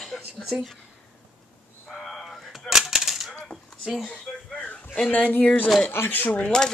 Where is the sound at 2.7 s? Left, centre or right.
Centre.